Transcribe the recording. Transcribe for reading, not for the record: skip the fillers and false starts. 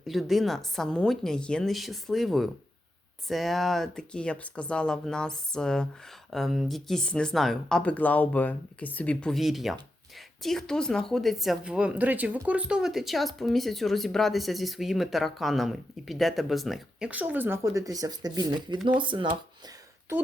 Людина самотня є нещасливою. Це такі, я б сказала, в нас якісь, не знаю, Aberglaube, якесь собі повір'я. Ті, хто знаходиться в. До речі, використовуйте час по місяцю розібратися зі своїми тараканами і підете без них. Якщо ви знаходитеся в стабільних відносинах, тут